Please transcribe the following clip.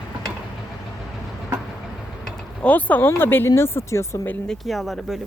Olsan onunla belini ısıtıyorsun, belindeki yağları böyle.